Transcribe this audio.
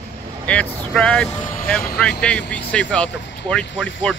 And subscribe. Have a great day and be safe out there for 2024